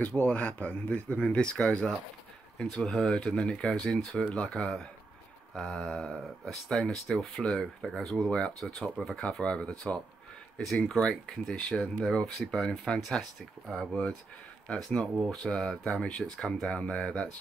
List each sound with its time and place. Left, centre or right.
0.1 s speech: left